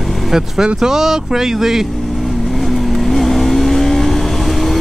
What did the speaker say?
It's felt so crazy.